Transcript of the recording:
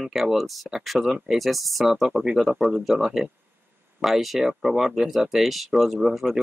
Cables 100 জন, HS স্নাতক, অভিজ্ঞতা প্রযোজ্য নহে। 22শে অক্টোবর 2023 রোজ বৃহস্পতিবার।